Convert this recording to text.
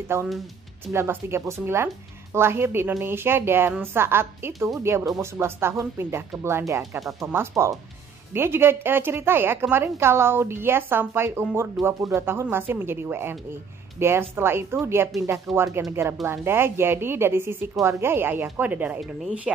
Tahun 1939 lahir di Indonesia dan saat itu dia berumur 11 tahun pindah ke Belanda, kata Thomas Paul. Dia juga cerita ya kemarin kalau dia sampai umur 22 tahun masih menjadi WNI. Dan setelah itu dia pindah ke warga negara Belanda. Jadi dari sisi keluarga ya ayahku ada darah Indonesia.